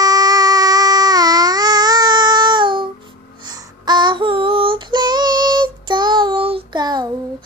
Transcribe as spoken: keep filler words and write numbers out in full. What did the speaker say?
Oh, please don't go.